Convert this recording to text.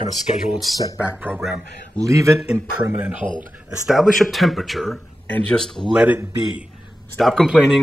Kind of scheduled setback program. Leave it in permanent hold. Establish a temperature and just let it be. Stop complaining.